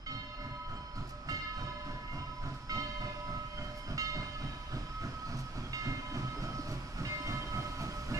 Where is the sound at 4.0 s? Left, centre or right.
Right.